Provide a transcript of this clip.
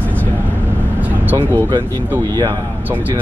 中国跟印度一样，中间的。